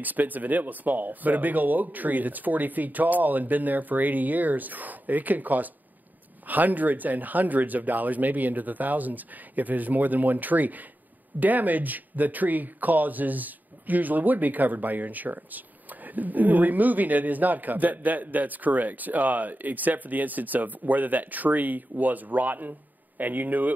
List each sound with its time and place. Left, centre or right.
0.0 s speech: right